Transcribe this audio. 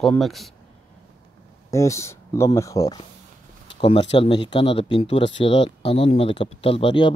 Comex es lo mejor. Comercial Mexicana de Pintura, Sociedad Anónima de Capital Variable.